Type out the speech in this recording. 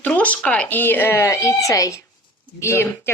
Стружка і цей. І